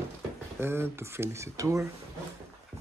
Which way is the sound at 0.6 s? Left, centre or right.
Right.